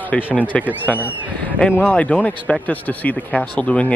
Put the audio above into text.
Station and Ticket Center. And while I don't expect us to see the castle doing